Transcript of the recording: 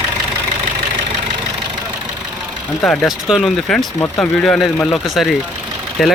అంతా డస్ట్తో ఉంది ఫ్రెండ్స్. మొత్తం వీడియో అనేది మళ్ళీ ఒకసారి.